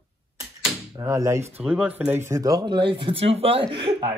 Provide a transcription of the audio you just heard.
Ja, leicht drüber, vielleicht doch ein leichter Zufall.